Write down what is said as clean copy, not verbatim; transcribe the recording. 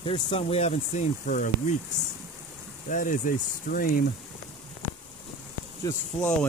Here's something we haven't seen for weeks. That is a stream just flowing.